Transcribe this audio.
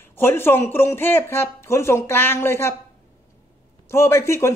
ขนส่งกรุงเทพครับ ขนส่งกลางเลยครับ โทรไปที่ขน